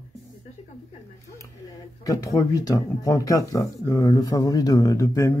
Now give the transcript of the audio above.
4, 3, 8, on prend le 4 là, le favori de PMU.